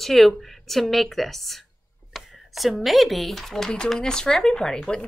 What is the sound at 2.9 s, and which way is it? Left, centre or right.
Speech, centre.